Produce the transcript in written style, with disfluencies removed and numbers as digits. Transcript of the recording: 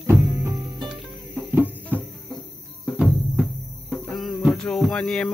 Bojo 1 year.